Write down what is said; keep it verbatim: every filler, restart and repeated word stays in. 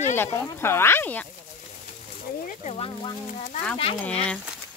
Như là con thỏ vậy. Nè.